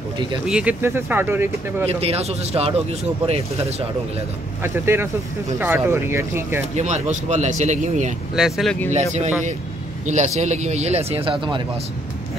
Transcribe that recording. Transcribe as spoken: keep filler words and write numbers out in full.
ठीक है। ये कितने से स्टार्ट हो रही है, कितने पे? ये तेरह सौ से स्टार्ट होगी, उसके ऊपर रेट पे सारे स्टार्ट होंगे लगा। अच्छा, तेरह सौ से स्टार्ट हो रही है, ठीक है। ये हमारे पास उसके बाद लेसें लगी हुई हैं। लेसें लगी हुई हैं। लेसें ये ये लेसें लगी हुई हैं, ये लेसें हैं साथ हमारे पास।